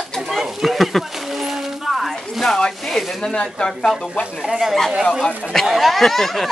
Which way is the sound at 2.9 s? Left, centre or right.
Centre.